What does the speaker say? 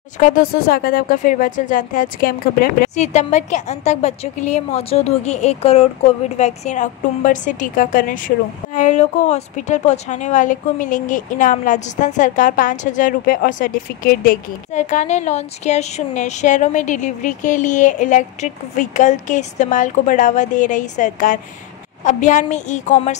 नमस्कार दोस्तों, स्वागत है आपका फिर बार। चल जानते हैं आज की अहम खबरें। सितंबर के अंत तक बच्चों के लिए मौजूद होगी 1 करोड़ कोविड वैक्सीन, अक्टूबर से टीकाकरण शुरू। घायलों को हॉस्पिटल पहुंचाने वाले को मिलेंगे इनाम, राजस्थान सरकार 5000 रुपये और सर्टिफिकेट देगी। सरकार ने लॉन्च किया शून्य, शहरों में डिलीवरी के लिए इलेक्ट्रिक व्हीकल के इस्तेमाल को बढ़ावा दे रही सरकार। अभियान में ई-कॉमर्स।